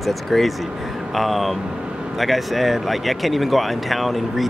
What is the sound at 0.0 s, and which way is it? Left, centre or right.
Speech, centre.